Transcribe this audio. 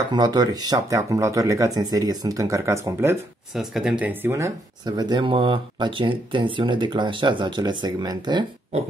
Acumulatori, 7 acumulatori legați în serie sunt încărcați complet. Să scădem tensiunea, să vedem la ce tensiune declanșează acele segmente. Oricum,